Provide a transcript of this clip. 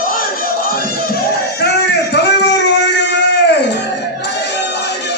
கழக தலைவர் வாழ்கவே.